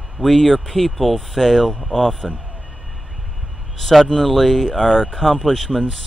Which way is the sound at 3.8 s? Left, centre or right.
Centre.